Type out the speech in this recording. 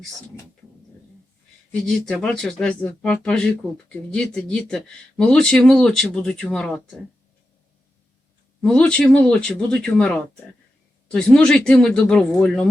Саме падає. І діти, бачиш, десь пажі кубків. Діти, діти, молодші і молодші будуть умирати. Молодші і молодші будуть умирати. Тобто, може, йтимуть добровольно.